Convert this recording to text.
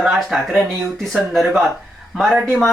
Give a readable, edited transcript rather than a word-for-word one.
राज ठाकरेंनी युती संदर्भात मराठी.